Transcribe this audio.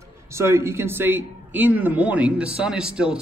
So you can see in the morning, the sun is still